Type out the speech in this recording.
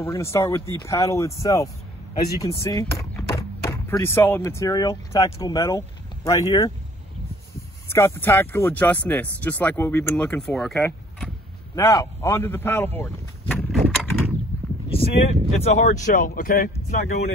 We're gonna start with the paddle itself. As you can see, pretty solid material, tactical metal right here. It's got the tactical adjustness, just like what we've been looking for, okay? Now, onto the paddleboard. You see it? It's a hard shell, okay? It's not going